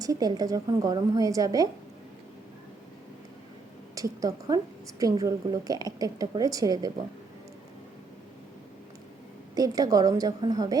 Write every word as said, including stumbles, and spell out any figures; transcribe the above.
তেলটা যখন গরম হয়ে যাবে ঠিক তখন স্প্রিং রোলগুলোকে একটা একটা করে ছেড়ে দেব। তেলটা গরম যখন হবে।